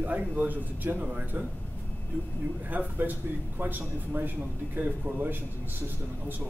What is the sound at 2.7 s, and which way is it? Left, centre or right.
Speech, right.